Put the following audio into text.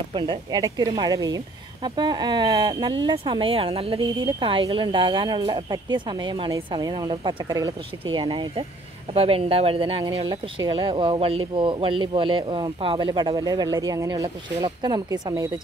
തണുപ്പുണ്ട്, ഇടയ്ക്കൊരു മഴ പെയ്യും. അപ്പോൾ നല്ല സമയമാണ്, നല്ല രീതിയിൽ കായ്കൾ ഉണ്ടാകാനുള്ള പറ്റിയ സമയമാണ് ഈ സമയം നമ്മൾ പച്ചക്കറികൾ കൃഷി ചെയ്യാനായിട്ട്. അപ്പോൾ വെണ്ട, വഴുതന അങ്ങനെയുള്ള കൃഷികൾ, വള്ളി പോലെ പാവൽ, പടവൽ, വെള്ളരി അങ്ങനെയുള്ള കൃഷികളൊക്കെ നമുക്ക് ഈ സമയത്ത്.